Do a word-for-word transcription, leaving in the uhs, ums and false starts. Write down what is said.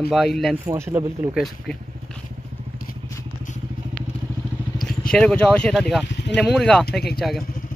लंबाई लेंथ माशाल्लाह बिल्कुल ओके सबके। शेर को जाओ, शेरा दिखा, इन्हें मुंह दिखा एक एक जाके।